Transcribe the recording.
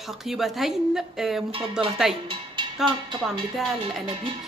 حقيبتين مفضلتين. طبعا بتاع الأنابيب.